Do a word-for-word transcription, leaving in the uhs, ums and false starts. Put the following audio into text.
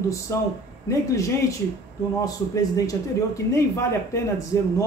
Condução negligente do nosso presidente anterior, que nem vale a pena dizer o nome.